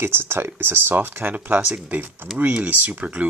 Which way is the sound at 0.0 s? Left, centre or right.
Right.